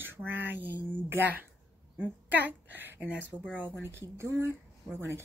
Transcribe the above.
Trying. Okay? And that's what we're all going to keep doing. We're going to